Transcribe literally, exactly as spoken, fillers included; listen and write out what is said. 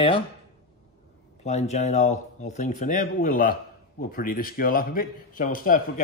Now, plain Jane old, old thing for now, but we'll, uh, we'll pretty this girl up a bit. So we'll start. We'll go.